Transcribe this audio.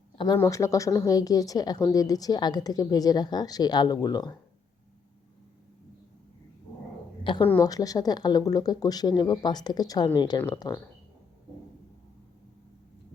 আমার মশলা কষানো হয়ে গিয়েছে। এখন দিয়ে দিচ্ছি আগে থেকে ভেজে রাখা সেই আলুগুলো। এখন মশলার সাথে আলুগুলোকে কষিয়ে নেব 5 থেকে 6 মিনিটের মতো।